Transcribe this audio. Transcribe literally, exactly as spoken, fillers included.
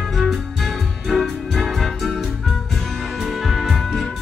(no speech)